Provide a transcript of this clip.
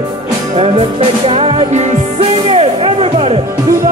And let me guide you. Sing it, everybody. Through the